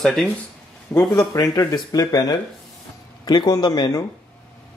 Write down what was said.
Settings, go to the printer display panel, click on the menu.